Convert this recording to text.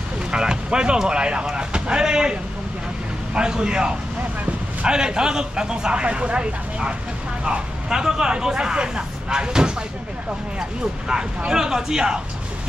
啊来，我讲吼来啦，吼来，来咧，排骨哦，来咧，头仔个人讲啥？排骨啊，头拄个人讲啥？来，排骨便当的啊，有。来，彼个大姐啊。